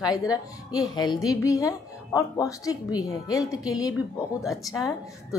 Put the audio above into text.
दिखाई दे रहा है। ये हेल्दी भी है और पौष्टिक भी है, हेल्थ के लिए भी बहुत अच्छा है। तो।